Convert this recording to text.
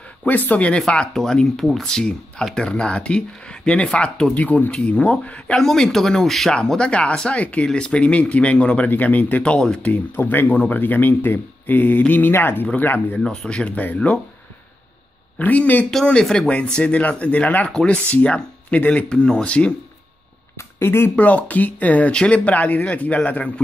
Questo viene fatto ad impulsi alternati, viene fatto di continuo e al momento che noi usciamo da casa e che gli esperimenti vengono praticamente tolti o vengono praticamente eliminati i programmi del nostro cervello, rimettono le frequenze della narcolessia e dell'ipnosi e dei blocchi cerebrali relativi alla tranquillità.